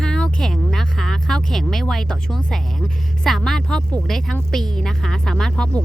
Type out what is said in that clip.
ข้าวแข็งนะคะ ข้าวแข็งไม่ไวต่อช่วงแสง สามารถเพาะปลูกได้ทั้งปีนะคะ สามารถเพาะปลูก